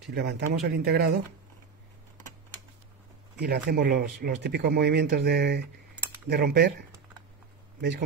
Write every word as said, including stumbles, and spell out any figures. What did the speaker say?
Si levantamos el integrado y le hacemos los, los típicos movimientos de, de romper, ¿veis cómo?